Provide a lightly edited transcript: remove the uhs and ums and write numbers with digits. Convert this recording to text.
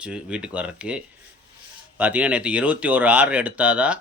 வீட்டுக்கு வர்றதுக்கு. பார்த்தீங்கன்னா நேற்று 21 ஆர்டர் எடுத்தால் தான்.